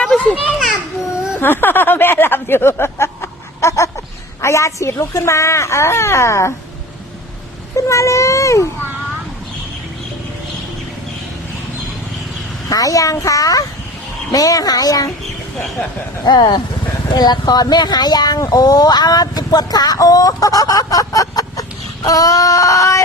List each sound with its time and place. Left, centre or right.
0.0 s children playing: centre
1.4 s a sound: left
4.4 s speech: left
7.8 s speech: left
12.6 s speech: left
16.2 s speech: left